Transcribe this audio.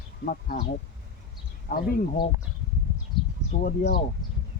มัก56เอาวิ่ง6ตัวเดียว